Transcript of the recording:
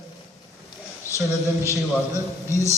Söylediğim bir şey vardı. Biz